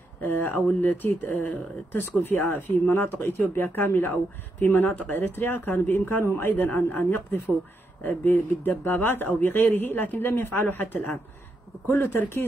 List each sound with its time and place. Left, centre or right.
0.2 s speech: left